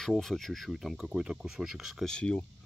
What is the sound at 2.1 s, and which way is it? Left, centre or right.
Speech, centre.